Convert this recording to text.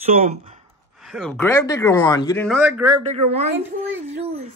So, Gravedigger won. You didn't know that Gravedigger won? And who is lose?